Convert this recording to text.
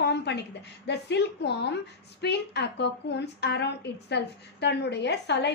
Form பண்ணிக்குது. The silkworm spin a cocoons around itself. தன்னுடைய.